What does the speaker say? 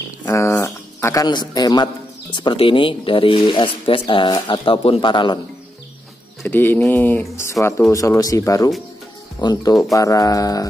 Akan hemat seperti ini dari SBS ataupun paralon. Jadi ini suatu solusi baru untuk para